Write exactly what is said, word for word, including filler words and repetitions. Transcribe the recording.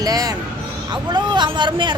அவ்வளோ அருமையாக.